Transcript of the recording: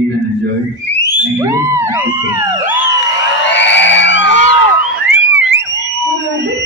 And enjoy. Thank you. Thank you so much.